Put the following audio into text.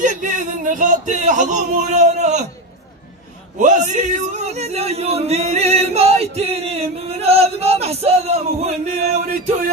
Yelli-nneɣ ad tiḥḍu Mulana. Wasi ula yundiri ma ytiri mebnadem ameḥsad am wenni ur ittu